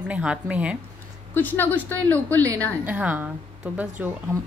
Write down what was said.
अपने हाथ में है, कुछ ना कुछ तो इन लोगों को लेना है। हाँ, तो बस जो हम।